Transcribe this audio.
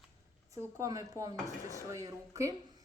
Цілком і повністю свої руки.